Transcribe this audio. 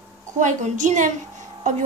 Qui-Gon Jinnem, Obi.